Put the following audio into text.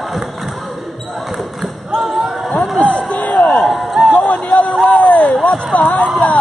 And the steal! Going the other way! Watch behind you!